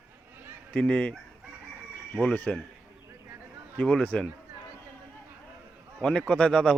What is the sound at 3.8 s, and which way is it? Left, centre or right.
Speech, centre.